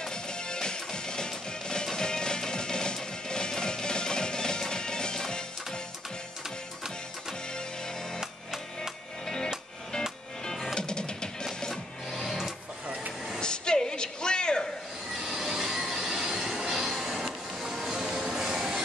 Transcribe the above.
Stage clear!